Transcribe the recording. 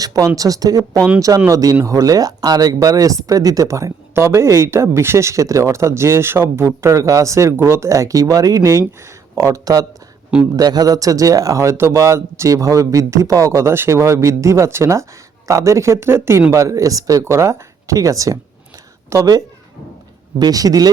50 থেকে 55 দিন হলে আরেকবার স্প্রে দিতে পারেন। তবে এইটা বিশেষ ক্ষেত্রে, অর্থাৎ যেসব ভুট্টার গাছের গ্রোথ একেবারেই নেই, অর্থাৎ দেখা যাচ্ছে যে হয়তোবা যেভাবে বৃদ্ধি পাওয়ার কথা সেভাবে বৃদ্ধি পাচ্ছে না, তাদের ক্ষেত্রে তিনবার স্প্রে করা ঠিক আছে। তবে বেশি দিলেই।